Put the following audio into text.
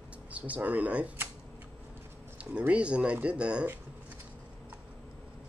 Swiss Army knife. And the reason I did that